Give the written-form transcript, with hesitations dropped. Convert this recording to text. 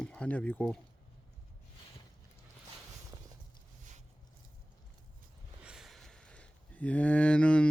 환엽이고, 얘는